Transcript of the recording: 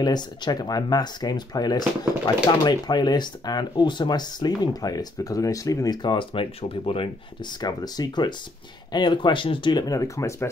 Check out my mass games playlist, my family playlist, and also my sleeving playlist, because we're going to be sleeving these cards to make sure people don't discover the secrets. Any other questions, do let me know in the comments.